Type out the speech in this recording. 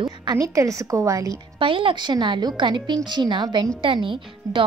అని తెలుసుకోవాలి. పై లక్షణాలు కనిపించిన వెంటనే.